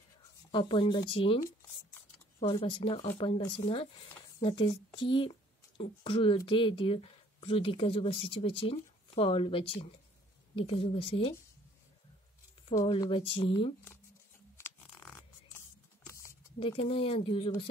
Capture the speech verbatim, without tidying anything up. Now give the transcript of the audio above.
Open bachin, fold basana open basana ngate ti kru de di kru di ka ju basi chi bachin fold bachin di ka ju basi fold bachin। देखना यहाँ दिउजु बसे।